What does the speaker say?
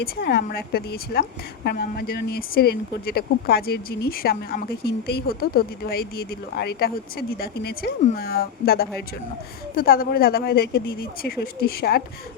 আর আমরা একটা দিয়েছিলাম। আর মাম্মার জন্য নিয়ে এসেছে রেনকোট, যেটা খুব কাজের জিনিস, আমাকে কিনতেই হতো, তো দিদিভাই দিয়ে দিল। আর এটা হচ্ছে দিদা কিনেছে দাদাভাইয়ের জন্য। তো তারপরে দাদাভাইদেরকে দিয়ে দিচ্ছে ষষ্ঠীর শার্ট।